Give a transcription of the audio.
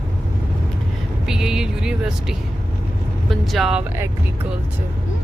PAU University, Punjab Agriculture.